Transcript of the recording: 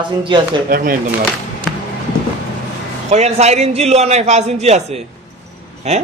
5 ইঞ্চি আছে। 1 মিনিট দম লাগে। কইয়ার 4 ইঞ্চি লোয়া নাই, 5 ইঞ্চি আছে। হ্যাঁ।